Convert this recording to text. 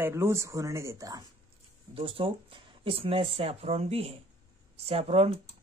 Loose होने नहीं देता। दोस्तों, इसमें सैफरॉन भी है। सैफरॉन।